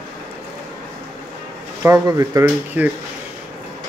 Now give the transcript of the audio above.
टाउकोभित्र नि के?